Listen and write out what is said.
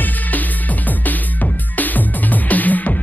(no speech)